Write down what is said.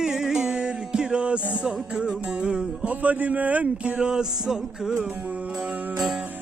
Kiraz salkımı, Afadimem kiraz salkımı.